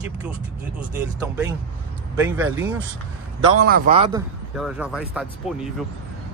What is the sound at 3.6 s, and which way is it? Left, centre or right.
Speech, right.